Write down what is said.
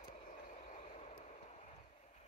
(no speech)